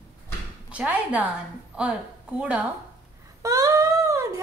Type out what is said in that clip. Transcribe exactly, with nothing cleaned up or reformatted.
चायदान और कूड़ा।